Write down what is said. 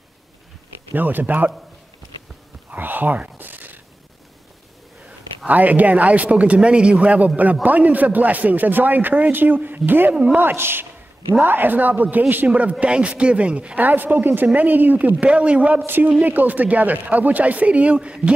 No, it's about our hearts. I have spoken to many of you who have an abundance of blessings, and so I encourage you, give much, not as an obligation, but of thanksgiving. And I've spoken to many of you who can barely rub two nickels together, of which I say to you, give.